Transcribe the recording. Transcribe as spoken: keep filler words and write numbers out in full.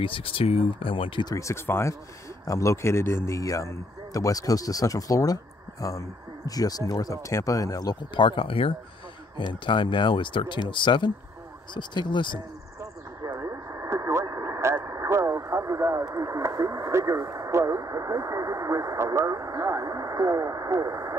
Six two and one two three six five. I'm located in the, um, the west coast of Central Florida, um, just north of Tampa in a local park out here. And time now is thirteen oh seven. So let's take a listen. Situation at twelve hundred hours U T C, vigorous flow associated with a low nine four four.